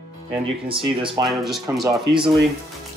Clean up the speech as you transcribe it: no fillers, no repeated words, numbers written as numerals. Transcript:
And you can see this vinyl just comes off easily.